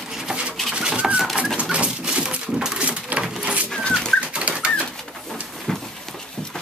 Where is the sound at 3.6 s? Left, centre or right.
Centre.